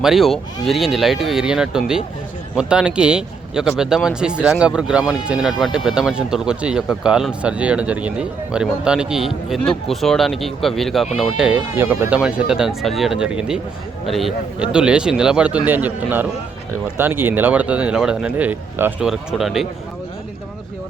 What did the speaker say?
మరియు విరిగింది, లైట్గా విరిగినట్టుంది. మొత్తానికి ఈ యొక్క పెద్ద మనిషి శ్రీరంగాపూర్ గ్రామానికి చెందినటువంటి పెద్ద మనిషిని తొలకొచ్చి ఈ యొక్క కాలును సరి చేయడం జరిగింది. మరి మొత్తానికి ఎద్దు కూర్చోవడానికి ఒక వీలు కాకుండా ఉంటే ఈ యొక్క పెద్ద మనిషి అయితే దాన్ని సరి చేయడం జరిగింది. మరి ఎద్దు లేచి నిలబడుతుంది అని చెప్తున్నారు. మరి మొత్తానికి నిలబడుతుంది నిలబడదు అనేది లాస్ట్ వరకు చూడండి.